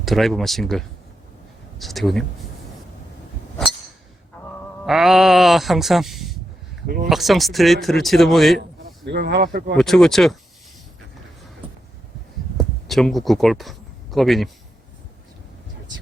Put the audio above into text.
드라이버만 싱글. 서태구님. 아, 항상 악상 스트레이트를 치던 분이 이건 살았을 것 같아요. 우측 우측. 전국구 골프 꺼비님.